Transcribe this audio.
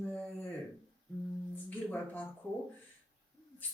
W Gilwell Parku. W